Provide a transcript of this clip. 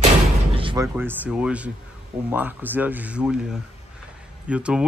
A gente vai conhecer hoje o Marcos e a Júlia. E eu tô